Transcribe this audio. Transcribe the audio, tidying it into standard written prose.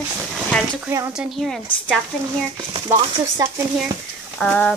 Pencil crayons in here and stuff in here. Lots of stuff in here.